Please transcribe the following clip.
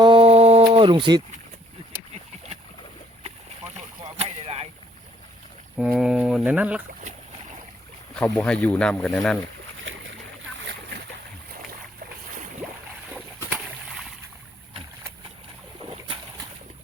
ยลุงซิด ขอโทษขออภัยหลาย โอ้ในนั้นละ เขาบ่ให้อยู่นำกันในนั้นล่ะ